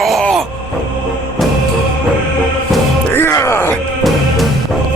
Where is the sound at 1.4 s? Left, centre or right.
Centre.